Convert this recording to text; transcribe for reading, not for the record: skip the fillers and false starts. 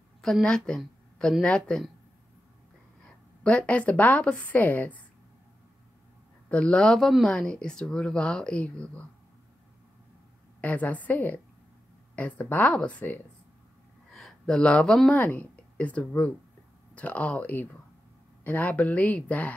For nothing. For nothing. But as the Bible says, the love of money is the root of all evil. As I said, as the Bible says, the love of money is the root to all evil. And I believe that.